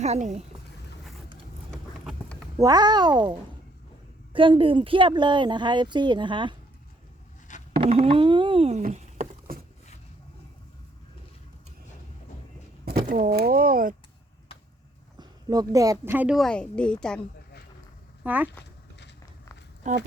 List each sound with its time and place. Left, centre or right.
0.0 s speech: right
2.6 s speech: centre
7.8 s a sound: right
13.1 s a sound: right
15.2 s speech: centre
18.2 s speech: centre
19.9 s speech: right